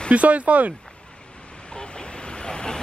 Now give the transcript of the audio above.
You saw his phone?